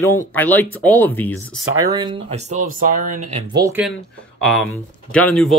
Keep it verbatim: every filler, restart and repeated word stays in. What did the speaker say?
Don't I liked all of these. Siren, I still have Siren and Vulcan. Um, got a new Vulcan.